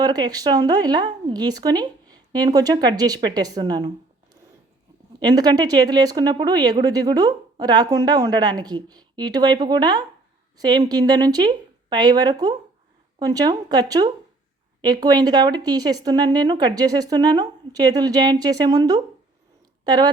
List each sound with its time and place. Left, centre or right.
0.0 s speech: centre
5.2 s speech: centre